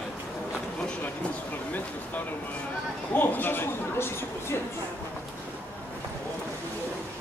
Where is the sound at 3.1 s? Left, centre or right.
Left.